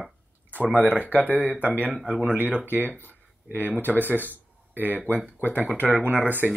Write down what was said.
forma de rescate de también algunos libros que muchas veces cuesta encontrar alguna reseña.